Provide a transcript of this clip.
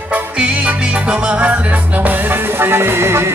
Y mi comadre es la muerte.